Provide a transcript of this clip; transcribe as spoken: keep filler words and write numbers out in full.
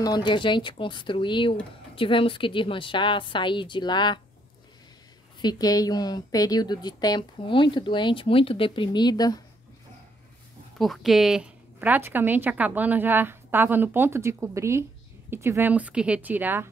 Onde a gente construiu, tivemos que desmanchar, sair de lá. Fiquei um período de tempo muito doente, muito deprimida, porque praticamente a cabana já estava no ponto de cobrir e tivemos que retirar.